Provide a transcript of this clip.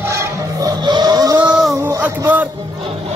الله أكبر.